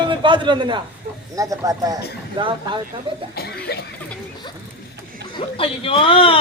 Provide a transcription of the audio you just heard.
பாத்துட்டு வந்தேனா. என்னத்த பார்த்த? நான் பார்த்தேன். ஐயோ.